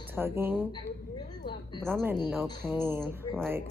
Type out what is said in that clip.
Tugging, but I'm in no pain. Like,